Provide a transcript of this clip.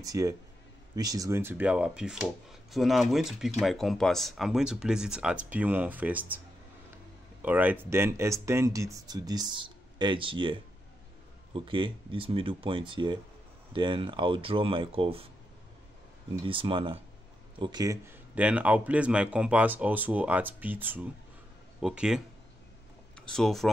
Here, which is going to be our P4. So now I'm going to pick my compass. I'm going to place it at P1 first. All right, then extend it to this edge here. Okay, this middle point here. Then I'll draw my curve in this manner. Okay, then I'll place my compass also at P2. Okay, so from